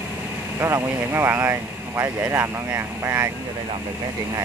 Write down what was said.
Rất là nguy hiểm các bạn ơi, không phải dễ làm đâu nha, không phải ai cũng vô đây làm được cái chuyện này.